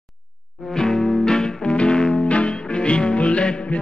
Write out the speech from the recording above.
People, let me.